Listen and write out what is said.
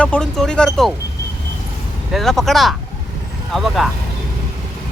फोडून चोरी करतो, त्याला पकडा. हा बघा.